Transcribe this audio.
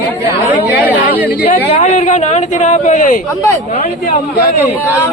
கேளு இருக்கா? 440, 450.